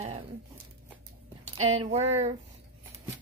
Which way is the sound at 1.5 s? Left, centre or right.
Right.